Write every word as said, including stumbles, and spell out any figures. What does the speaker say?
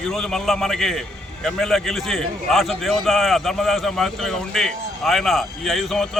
ఈరోజు మళ్ళా మనకి ఎమ్మెల్యే గెలిచి రాష్ట్ర దేవాదాయ ధర్మదాయ మంత్రిగా ఉండి ఆయన ఈ ఐదు సంవత్సరాలు.